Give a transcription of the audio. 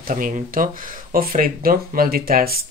Trattamento. Ho freddo, mal di testa.